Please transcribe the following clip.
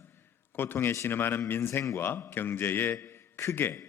고통에 신음하는 민생과 경제에 크게